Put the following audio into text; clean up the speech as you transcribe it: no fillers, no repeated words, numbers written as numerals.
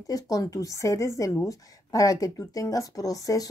Con tus seres de luz para que tú tengas procesos.